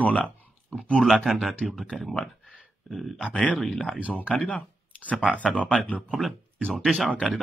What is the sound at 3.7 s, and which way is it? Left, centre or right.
Speech, centre.